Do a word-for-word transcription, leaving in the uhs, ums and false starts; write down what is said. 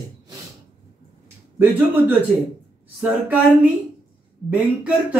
બીજો મુદ્દો છે સરકારની બેન્કર.